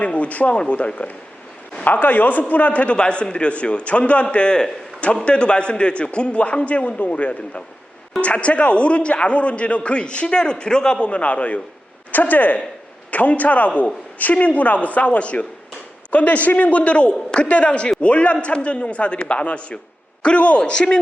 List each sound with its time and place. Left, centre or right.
0.0 s speech: left
1.8 s a man's voice: left